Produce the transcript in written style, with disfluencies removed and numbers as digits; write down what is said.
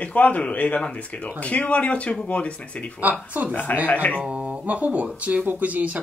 エクアドルの映画なんですけど、9割は中国語ですね、セリフは。あ、そうですね。まあ、ほぼ中国人社